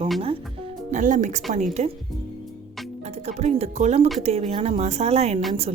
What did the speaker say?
நல்லா மிக்ஸ் பண்ணிவிட்டு அதுக்கப்புறம் இந்த குழம்புக்கு தேவையான மசாலா என்னன்னு சொல்லி.